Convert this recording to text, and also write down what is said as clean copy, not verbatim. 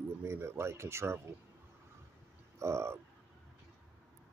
Would mean that light can travel.